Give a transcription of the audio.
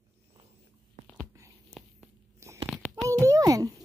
What are you doing?